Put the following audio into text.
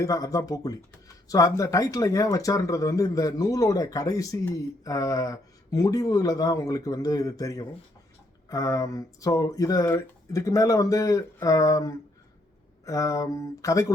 அதுதான் பூக்குழி. ஸோ அந்த டைட்டிலை ஏன் வச்சாருன்றது வந்து இந்த நூலோட கடைசி முடிவுல தான் உங்களுக்கு வந்து இது தெரியும். ஸோ இதுக்கு மேலே வந்து கதைக்குள்ள.